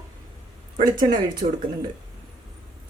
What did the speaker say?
വെളിച്ചെണ്ണ ഒഴിച്ചു കൊടുക്കുന്നുണ്ട്.